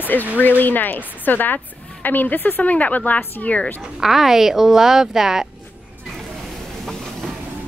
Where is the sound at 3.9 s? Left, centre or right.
Centre.